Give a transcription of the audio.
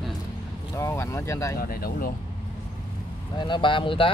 Đo hoành ở trên đây. Đo đầy đủ luôn. Đây nó 38.